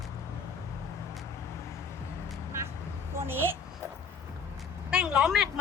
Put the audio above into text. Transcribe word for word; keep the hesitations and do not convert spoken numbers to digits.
มาตัวนี้ แต่งล้อแม็ก